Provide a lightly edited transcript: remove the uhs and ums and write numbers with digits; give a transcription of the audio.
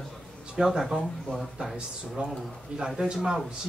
是表达讲无逐个词拢有，伊内底这马有四。